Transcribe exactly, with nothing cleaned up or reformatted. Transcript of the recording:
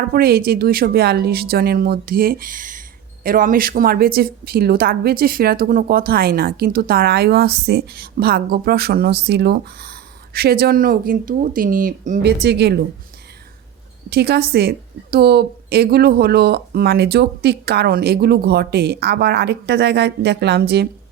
তারপরে এই যে দুইশো বিয়াল্লিশ জনের মধ্যে রমেশ কুমার বেঁচে ফিরল, তার বেঁচে ফেরা তো কোনো কথাই না, কিন্তু তার আয়ু আছে, ভাগ্য প্রসন্ন ছিল, সেজন্য কিন্তু তিনি বেঁচে গেল। ঠিক আছে, তো এগুলো হলো মানে যৌক্তিক কারণ, এগুলো ঘটে। আবার আরেকটা জায়গায় দেখলাম যে।